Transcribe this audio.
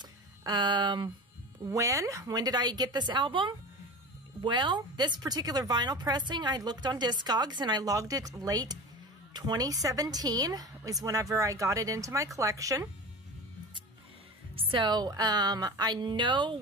When did I get this album? Well, this particular vinyl pressing, I looked on Discogs and I logged it late 2017 is whenever I got it into my collection. So I know